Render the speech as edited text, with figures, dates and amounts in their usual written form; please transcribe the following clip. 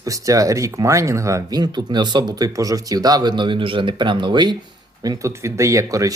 Спустя рік майнінга він тут не особо той пожовтів. Да, видно, він уже не прям новий. Він тут віддає коричневий.